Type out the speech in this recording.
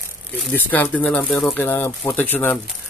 Diskarte na lang, pero kailangan proteksyonan.